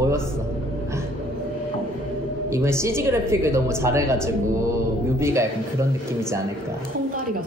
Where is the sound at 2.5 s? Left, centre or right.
Centre.